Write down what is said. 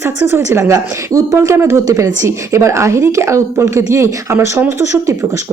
Success হয়েছে লাঙ্গা। উৎপলকে আমরা ধরতে পেরেছি। এবার আহিরিকে আর উৎপলকে দিয়েই আমরা সমস্ত সত্যি প্রকাশ।